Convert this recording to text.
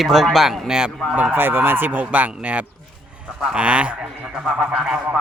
16 บั้งนะครับ บั้งไฟประมาณ 16 บั้งนะครับ